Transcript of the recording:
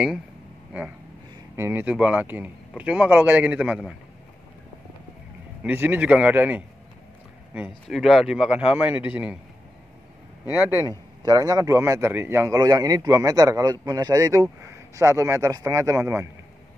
Nah, ini tumbang lagi nih. Percuma kalau kayak gini teman-teman. Di sini juga nggak ada nih. Nih, sudah dimakan hama ini di sini. Ini ada nih. Jaraknya kan 2 meter. Yang kalau yang ini 2 meter, kalau punya saya itu 1,5 meter teman-teman.